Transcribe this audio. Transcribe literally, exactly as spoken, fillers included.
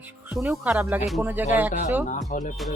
শুনেও খারাপ লাগে, কোনো জায়গায় একশো। না হলে পরে।